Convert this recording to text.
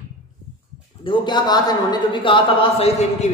देखो क्या कहा था इन्होंने, जो भी कहा था बात सही थी इनकी।